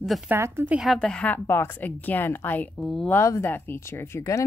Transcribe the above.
The fact that they have the hat box, again, I love that feature. If you're going to